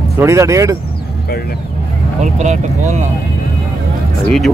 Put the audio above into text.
जोड़ी का 1.5 कर ले। फुल प्रोटोकॉल ना। भाई।